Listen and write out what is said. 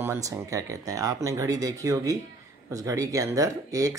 Roman संख्या कहते हैं। आपने घड़ी देखी होगी, उस घड़ी के अंदर 1